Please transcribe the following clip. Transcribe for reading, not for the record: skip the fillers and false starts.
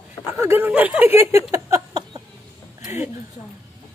Ako ganun na lang.